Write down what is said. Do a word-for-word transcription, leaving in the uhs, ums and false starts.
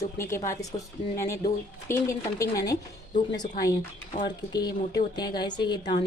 सूखने के बाद इसको मैंने दो तीन दिन समथिंग मैंने धूप में सुखाए हैं। और क्योंकि ये मोटे होते हैं गाइस, ये दाने।